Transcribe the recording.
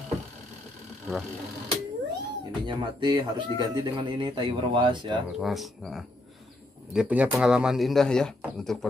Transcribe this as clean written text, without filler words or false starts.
Ininya mati, harus diganti dengan ini tai werwas ya. Werwas. Nah. Dia punya pengalaman indah ya untuk.